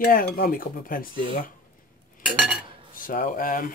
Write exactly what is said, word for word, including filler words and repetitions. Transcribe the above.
Yeah, I'll make up a pen to do that. So, um.